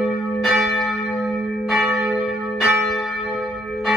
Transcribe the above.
(no speech)